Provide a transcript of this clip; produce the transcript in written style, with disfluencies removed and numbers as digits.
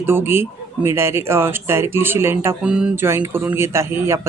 दोघी मी डायरेक्टली शिलाईन टाकून जॉईन करून घेत आहे. या.